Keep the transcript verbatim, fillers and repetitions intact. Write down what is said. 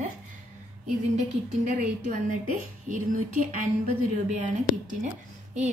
ഇതിന്റെ കിറ്റിന്റെ റേറ്റ് വന്നിട്ട് ഇരുന്നൂറ്റി അൻപത് രൂപയാണ് കിറ്റിന്. ഈ.